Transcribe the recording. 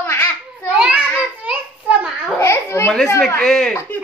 سمعة. أنا اسمي سمعة. امال اسمك إيه؟